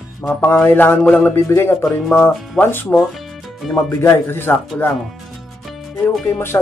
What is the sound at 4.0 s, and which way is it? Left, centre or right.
Speech, left.